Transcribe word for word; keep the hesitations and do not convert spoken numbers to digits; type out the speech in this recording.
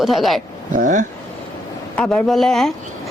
কোথাকার। হ্যাঁ। আবার বলে হ্যাঁ।